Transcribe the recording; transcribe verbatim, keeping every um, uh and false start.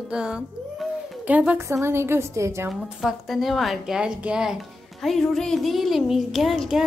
Gel bak sana ne göstereceğim. Mutfakta ne var? Gel gel. Hayır oraya değil Emir. Gel gel.